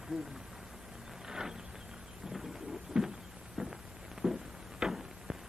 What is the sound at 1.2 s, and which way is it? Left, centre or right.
Vehicle, centre.